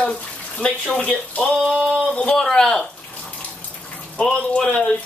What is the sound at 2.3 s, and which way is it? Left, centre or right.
Speech, centre.